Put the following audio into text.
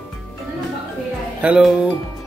Hello.